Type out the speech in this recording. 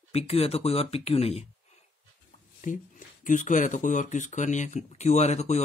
PQ है तो कोई और PQ नहीं है, ठीक है। क्यू स्क्वायर है तो कोई और क्यू स्क्वायर नहीं है, QR है तो कोई।